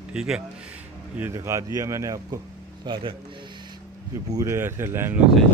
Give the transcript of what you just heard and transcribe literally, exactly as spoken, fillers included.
ठीक है, ये दिखा दिया मैंने आपको सारा, ये पूरे ऐसे लाइनों से।